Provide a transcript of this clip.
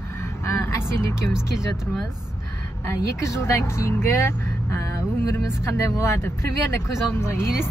Әсел екеуміз келе жатырмыз. 2 жылдан кейінгі өміріміз қандай болады, примерно көз алдымызға.